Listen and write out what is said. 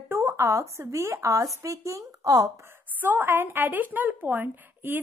Two arcs we are speaking of. So an additional point is.